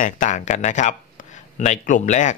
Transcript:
ตกต่างกันนะครับ ในกลุ่มแรก